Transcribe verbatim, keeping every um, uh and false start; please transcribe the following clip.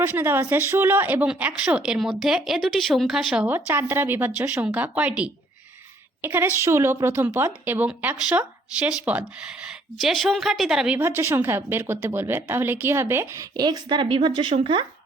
প্রশ্ন দেওয়া আছে ষোলো এবং একশো এর মধ্যে এ দুটি সংখ্যা সহ চার দ্বারা বিভাজ্য সংখ্যা কয়টি? এখানে ষোলো প্রথম পদ এবং একশো শেষ পদ। যে সংখ্যাটি দ্বারা বিভাজ্য সংখ্যা বের করতে বলবে, তাহলে কি হবে? এক্স দ্বারা বিভাজ্য সংখ্যা।